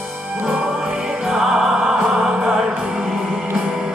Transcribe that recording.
우리 나갈 길.